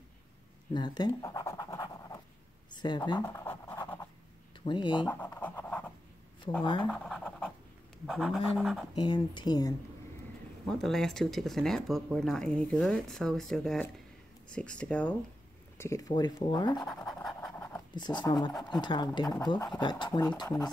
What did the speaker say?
Nothing. 7, 28, 4, 1, and 10. Well, the last two tickets in that book were not any good, so we still got 6 to go. Ticket 44. This is from an entirely different book. You got 20, 20.